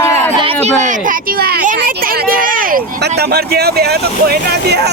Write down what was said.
સાચી વાત, સાચી વાત. બે નહીં, ત્રણ બે. પણ તમારે જેવા બે તો કોઈ ના બે.